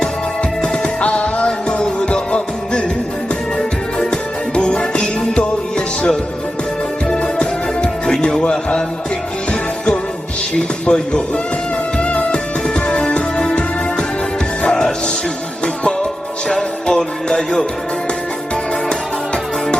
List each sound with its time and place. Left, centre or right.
1.0 s music: left
10.6 s a sound: left
11.9 s music: left
16.5 s music: centre